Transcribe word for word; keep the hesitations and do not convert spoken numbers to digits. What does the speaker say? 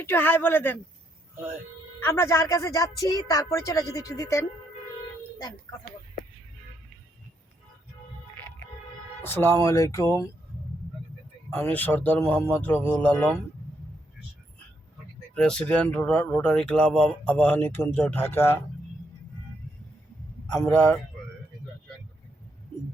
একটু হাই বলে দেন। আমরা যার কাছে যাচ্ছি তার পরিচয়টা যদি একটু দিতেন। দেন, কথা বলেন। আসসালামু আলাইকুম। আমি সর্দার Mohammad Rabiul Alam, president, rotary club of Abahani Kunj, Dhaka. আমরা।